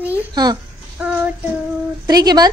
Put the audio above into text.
हाँ, 3 के बाद।